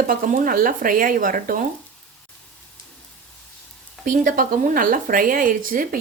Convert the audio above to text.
இந்த பக்கமும் நல்லா ஃப்ரை ஆகி வரட்டும். இப்போ இந்த பக்கமும் நல்லா ஃப்ரை ஆயிடுச்சு. இப்போ